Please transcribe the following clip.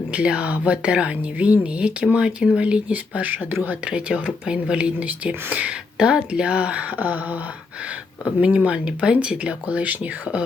Для ветеранів війни, які мають інвалідність, перша, друга, третя група інвалідності, та для мінімальні пенсії для колишніх.